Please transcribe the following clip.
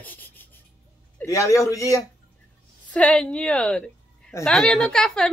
Di adiós, Rullía. Señor. ¿Está viendo café?